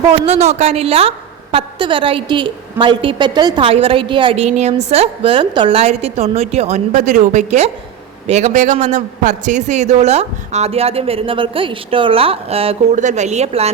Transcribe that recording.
അപ്പോൾ ഒന്നും നോക്കാനില്ല. 10 variety multi petal Thai variety adeniums വെറും 999 രൂപയ്ക്ക്. വേഗം വേഗം വന്ന് പർച്ചേസ് ചെയ്തോളുക. ആദ്യം ആദ്യം വരുന്നവർക്ക് ഇഷ്ടമുള്ള കൂടുതൽ വലിയ പ്ലാൻ.